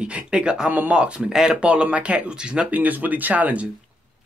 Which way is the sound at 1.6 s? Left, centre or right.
Right.